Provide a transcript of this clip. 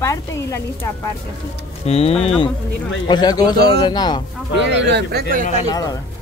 Aparte y la lista aparte, así. Para no confundirme. O sea que vos sos ordenada. Mire, y lo de fresco ya está listo.